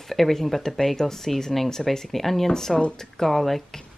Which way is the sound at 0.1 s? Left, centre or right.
Centre.